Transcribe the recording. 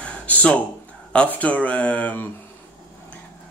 So after.